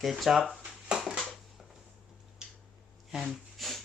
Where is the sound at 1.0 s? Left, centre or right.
Centre.